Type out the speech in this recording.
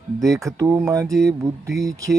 देखतो माझे बुद्धीचे.